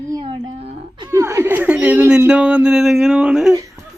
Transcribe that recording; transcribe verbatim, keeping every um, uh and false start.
ഇത് നിന്റെ മുഖം എന്തിനാ ഇതെങ്ങനെ പോണ്?